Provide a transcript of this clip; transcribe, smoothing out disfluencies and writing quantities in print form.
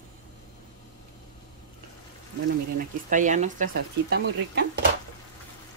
Bueno, miren, aquí está ya nuestra salsita muy rica.